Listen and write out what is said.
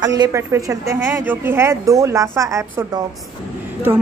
अगले पेट पे चलते हैं जो कि है दो लासा एप्सो डॉग्स। तो।